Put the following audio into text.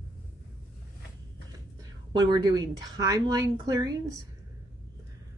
When we're doing timeline clearings,